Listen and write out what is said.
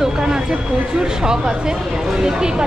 দোকান আছে, প্রচুর শপ আছে, দেখতেই।